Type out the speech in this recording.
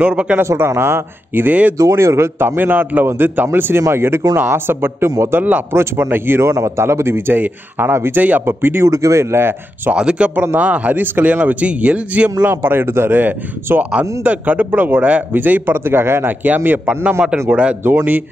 இன்னொரு பக்கம் என்ன சொல்கிறாங்கன்னா, இதே தோனி அவர்கள் தமிழ்நாட்டில் வந்து தமிழ் சினிமா எடுக்கணும்னு ஆசைப்பட்டு முதல்ல அப்ரோச் பண்ண ஹீரோ நம்ம தளபதி விஜய். ஆனால் விஜய் அப்போ பிடி கொடுக்கவே இல்லை. ஸோ அதுக்கப்புறம் தான் ஹரிஸ் கல்யாணம் வச்சு எல்ஜிஎம்லாம் படம் எடுத்தார். ஸோ அந்த கடுப்பில் கூட விஜய் படத்துக்காக நான் கேமியை பண்ண மாட்டேன்னு கூட தோனி.